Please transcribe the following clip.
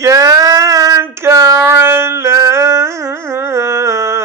إياك على.